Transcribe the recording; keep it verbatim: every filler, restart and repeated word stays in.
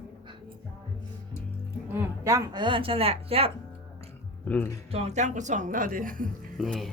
อืมจ้ำเออนั่นแหละแซ่บ อืม สองจ้ำก็สองแล้วดิ นี่